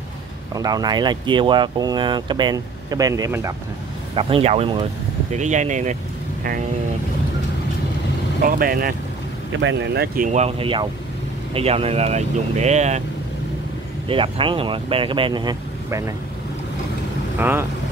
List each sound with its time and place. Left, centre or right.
0.6 s speech: centre
4.1 s speech: right
8.4 s speech: right
9.5 s speech: right
10.1 s speech: right
14.0 s speech: right
17.4 s speech: centre